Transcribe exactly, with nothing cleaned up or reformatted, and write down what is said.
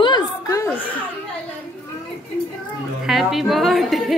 Khush Khush, happy birthday.